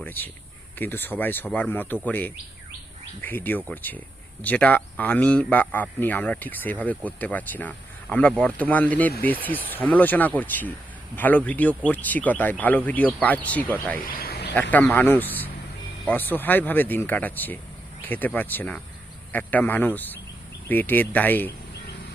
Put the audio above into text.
করেছে, কিন্তু সবাই সবার মতো করে ভিডিও করছে, যেটা আমি বা আপনি আমরা ঠিক সেভাবে করতে পারছি না। আমরা বর্তমান দিনে বেশি সমালোচনা করছি, ভালো ভিডিও করছি কোথায়, ভালো ভিডিও পাচ্ছি কোথায়। একটা মানুষ অসহায়ভাবে দিন কাটাচ্ছে, খেতে পাচ্ছে না। একটা মানুষ পেটের দায়ে।